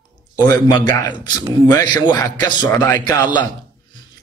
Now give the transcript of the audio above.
Oo meeshan waxa ka socda ay ka hadlaan.